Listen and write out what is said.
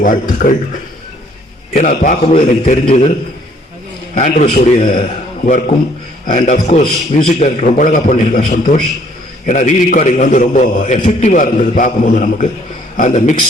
வாழ்த்துக்கள். ஏன்னா அது பார்க்கும்போது எனக்கு தெரிஞ்சது ஆண்ட்ரூஸுடைய ஒர்க்கும் and of course music director ரொம்ப அழகாக பண்ணியிருக்கார் சந்தோஷ். ஏன்னா ரீ ரெக்கார்டிங் வந்து ரொம்ப எஃபெக்டிவாக இருந்தது பார்க்கும்போது நமக்கு அந்த மிக்ஸ்.